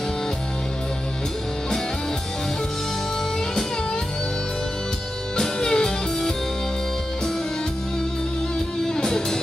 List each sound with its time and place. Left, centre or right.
5.4 s music: centre
8.8 s music: centre